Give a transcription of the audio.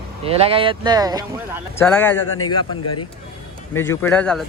याला काय येत नाही. चला काय, आता निघू आपण घरी. मी ज्युपिटर झालो.